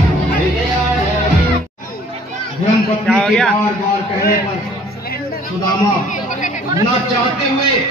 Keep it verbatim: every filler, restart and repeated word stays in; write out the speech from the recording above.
धर्मपत्नी के बार बार कहने पर सुदामा न चाहते हुए।